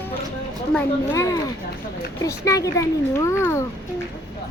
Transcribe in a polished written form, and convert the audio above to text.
ಮೊನ್ನೆ ಕೃಷ್ಣ ಆಗಿದ್ದ ನೀನು.